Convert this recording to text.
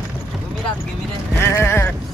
Gímídak, gímídak.